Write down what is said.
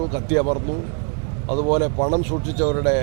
കത്തിയമർന്നു. അതുപോലെ പണം സൂക്ഷിച്ചവരുടെ